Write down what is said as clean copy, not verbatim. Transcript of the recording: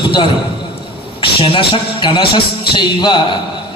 చెబుతారు, క్షణశ కణశశ్చైవ.